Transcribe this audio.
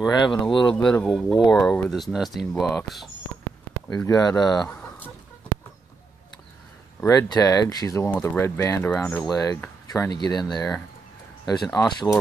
We're having a little bit of a war over this nesting box. We've got Red Tag. She's the one with the red band around her leg, trying to get in there. There's an Australorp